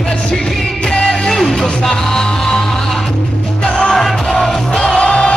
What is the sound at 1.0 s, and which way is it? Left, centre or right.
Music, centre.